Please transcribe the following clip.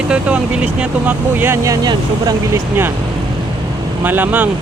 Ito, ang bilis niya tumakbo. Yan, yan, yan. Sobrang bilis niya. Malamang.